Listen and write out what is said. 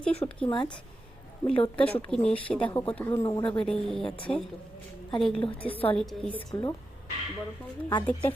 যে শুটকি মাছ, আমি লোটকা শুটকি নিয়ে এসেছি। দেখো কতগুলো নোংরা বেরিয়ে গেছে। আর এগুলো হচ্ছে সলিড পিসগুলো, অর্ধেকটা।